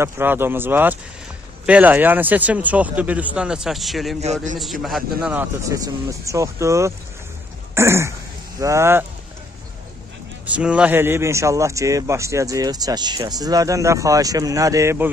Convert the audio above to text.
Pradomuz var. Belə, yəni seçim çoxdur. Bir üstdən də çəkiş eləyim. Gördüyünüz kimi həddindən artıq seçimimiz çoxdur. Və Bismillah eləyib inşallah ki, başlayacağıq çəkişə. Sizlərdən də xahişim nədir? Bu